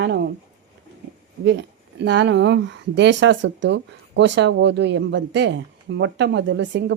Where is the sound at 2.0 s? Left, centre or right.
Right.